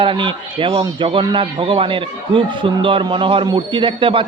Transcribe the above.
রানী এবং জগন্নাথ ভগবানের খুব সুন্দর মনোহর মূর্তি দেখতে পাচ্ছি।